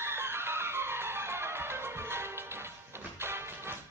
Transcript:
(no speech)